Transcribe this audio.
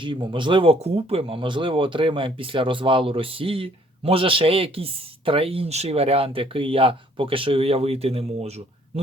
Можливо, купимо, можливо, отримаємо після розвалу Росії. Може, ще якийсь інший варіант, який я поки що й уявити не можу. Ну,